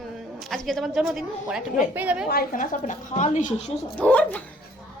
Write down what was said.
আজকে তোমার জন্মদিন, পরে একটা ব্লগ পেয়ে যাবে। পায়খানা সব না খালি শেষ। ধুর।